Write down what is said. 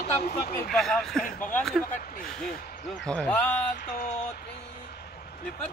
Tapos na kay Bahang, kay Bangan ni McCartney. Okay. 1, 2, 3. Lipad.